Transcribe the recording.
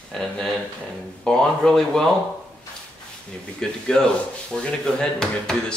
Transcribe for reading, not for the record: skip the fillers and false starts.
And bond really well, and you'll be good to go. We're gonna go ahead and we're gonna do this.